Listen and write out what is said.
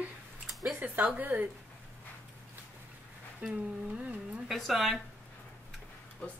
This is so good. Hey, son. What's